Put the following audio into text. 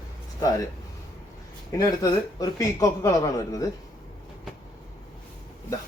കാര്യം. ഇനി അടുത്തത് ഒരു പീകോക്ക് കളറാണ് വരുന്നത്. ഇതാ.